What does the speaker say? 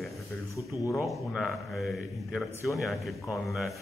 Per il futuro una interazione anche con